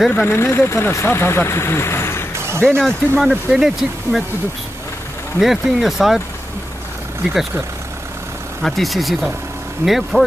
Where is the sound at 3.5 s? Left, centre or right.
Centre.